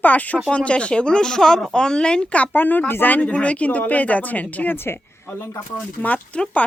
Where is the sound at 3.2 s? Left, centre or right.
Left.